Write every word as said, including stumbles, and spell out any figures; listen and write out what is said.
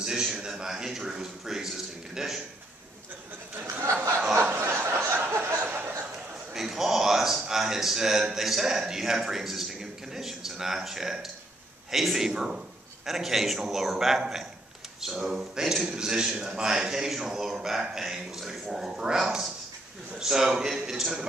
Position that my injury was a pre-existing condition. Um, because I had said, they said, do you have pre-existing conditions? And I checked hay fever and occasional lower back pain. So they took the position that my occasional lower back pain was a form of paralysis. So it, it took about